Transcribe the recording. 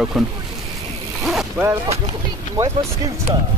Broken. Where the fuck? Where's my scooter?